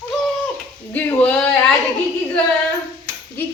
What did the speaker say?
घे वय, आधी घे की ग, घे.